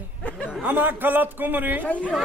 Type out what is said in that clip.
अमा गलत कुमरी।